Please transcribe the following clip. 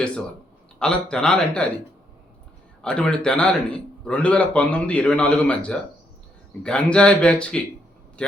చేసేవాళ్ళు. అలా తెనాలంటే అది. అటువంటి తెనాలిని 2019-24 మధ్య గంజాయి బ్యాచ్కి.